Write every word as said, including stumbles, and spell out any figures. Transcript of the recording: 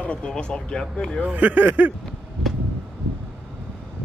الرطوبة صفقتنا اليوم.